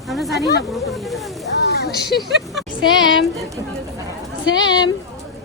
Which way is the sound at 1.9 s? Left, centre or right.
Left.